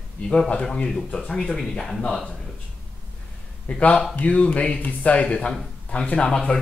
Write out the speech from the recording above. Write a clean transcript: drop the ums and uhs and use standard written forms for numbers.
이걸 받을 확률이 높죠. 창의적인 얘기 안 나왔잖아요. 그렇죠? 그러니까 you may decide, 당신 아마